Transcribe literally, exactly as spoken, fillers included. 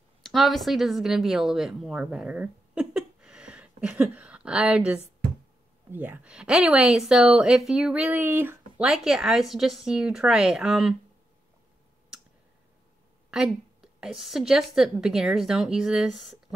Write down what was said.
Obviously, this is gonna be a little bit more better. I just, yeah. Anyway, so if you really like it, I suggest you try it. Um, I, I suggest that beginners don't use this.